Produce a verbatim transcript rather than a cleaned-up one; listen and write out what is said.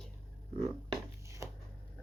Ну.